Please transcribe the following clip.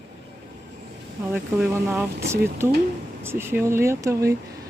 Але коли вона в цвіту, ці фіолетовий.